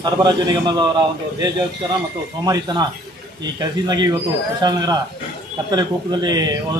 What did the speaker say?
ಸರಬರಾಜು ನಿಗಮದವರ ಒಂದು ಬೇಜವಾಬ್ದಾರಿತನ ಮತ್ತು ಸೋಮಾರಿತನ ಈ ಕೆಲಸದಿಂದಾಗಿ ಇವತ್ತು ಕುಶಾಲನಗರ ಕತ್ತಲೆ ಕೂಪದಲ್ಲಿ.